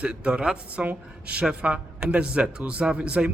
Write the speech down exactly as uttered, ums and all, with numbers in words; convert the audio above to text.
Doradcą szefa M S Z-u. Zajmuje